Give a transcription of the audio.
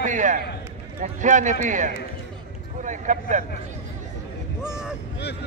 الجانبية كرة يا كابتن.